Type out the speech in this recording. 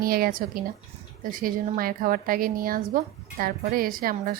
নিয়ে গেছো কি না। তো সেই জন্য মায়ের খাবারটা আগে নিয়ে আসবো, তারপরে এসে আমরা।